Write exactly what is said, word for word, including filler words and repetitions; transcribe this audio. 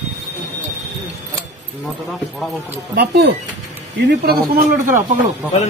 ᱱᱚᱛᱮ ᱫᱚ ᱚᱲᱟᱜ ᱵᱚᱱ ᱠᱩᱞᱩᱯᱟ᱾ बापू इन्हीं पर तो सामान लोड करा पकड़ो।